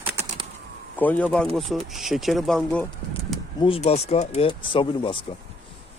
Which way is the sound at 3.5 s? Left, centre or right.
Left.